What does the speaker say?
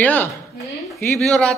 ये भी रात।